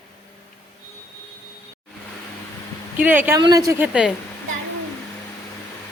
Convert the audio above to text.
কিরে, কেমন হয়েছে খেতে? দারুণ।